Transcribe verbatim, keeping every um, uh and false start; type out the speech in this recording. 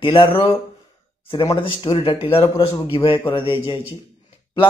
ଟେଲାରର ସିନେମାଟା ଷ୍ଟୋରିଟା ଟେଲାର ପୁରା ସବୁ ଗିଭ୍ କରାଦିଆଯାଇଛି।